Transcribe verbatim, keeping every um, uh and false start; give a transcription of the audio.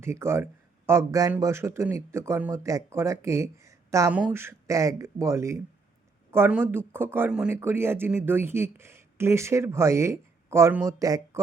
বুদ্ধিকর। অজ্ঞানবশত নিত্যকর্ম ত্যাগ করাকে তামস ত্যাগ বলে। কর্ম দুঃখকর মনে করিয়া যিনি দৈহিক ক্লেশের ভয়ে কর্ম ত্যাগ।